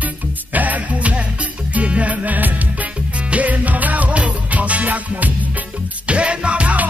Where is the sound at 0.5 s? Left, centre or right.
Right.